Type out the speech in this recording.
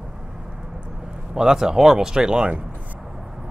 Well, that's a horrible straight line.